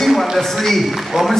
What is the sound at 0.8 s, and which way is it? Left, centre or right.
Speech, centre.